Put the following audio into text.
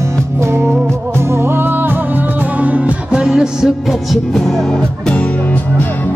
Oh, penuh sukacita.